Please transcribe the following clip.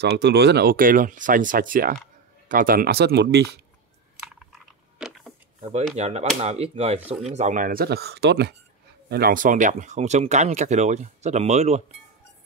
Dòng tương đối rất là ok luôn, xanh sạch sẽ, cao tần áp suất 1 bi. Với nhà bác nào ít người sử dụng những dòng này là rất là tốt này. Lòng xoong đẹp này, không chấm cá như các cái đồ ấy, rất là mới luôn.